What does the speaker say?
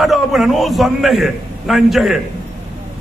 Mmadụ ọbụla n'ụzọ mmehie na njehie.